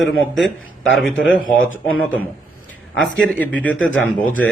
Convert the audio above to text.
মধ্যে, তার ভিতরে হজ অন্যতম। আজকের এই ভিডিওতে জানবো যে